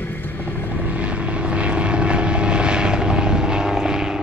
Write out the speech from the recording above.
(no speech)